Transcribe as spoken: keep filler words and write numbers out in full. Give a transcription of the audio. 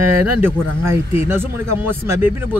Na ndeko na ngai te, nazomoneka mwasi mabe bino.